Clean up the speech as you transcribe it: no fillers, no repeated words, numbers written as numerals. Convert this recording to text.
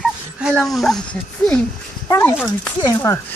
Hai la mă, ție, mă, ție, mă.